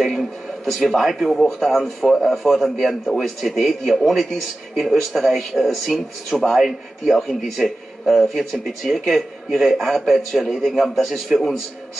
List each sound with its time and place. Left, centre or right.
0.0 s a sound: centre
0.7 s a man's voice: centre
1.3 s speech: centre
1.7 s a man's voice: centre